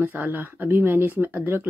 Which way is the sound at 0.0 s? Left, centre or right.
Right.